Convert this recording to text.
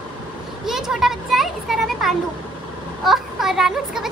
ये छोटा बच्चा है, इसका नाम है पांडु और रानू इसका।